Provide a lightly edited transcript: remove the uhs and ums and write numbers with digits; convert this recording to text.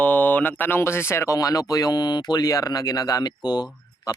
Nagtanong ko si sir kung ano po yung foliar na ginagamit ko.